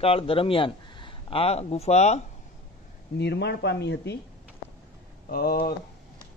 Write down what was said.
કાળ દરમિયાન આ ગુફા નિર્માણ પામી હતી.